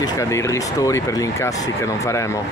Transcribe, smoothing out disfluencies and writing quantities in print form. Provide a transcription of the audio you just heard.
Dei ristori per gli incassi che non faremo.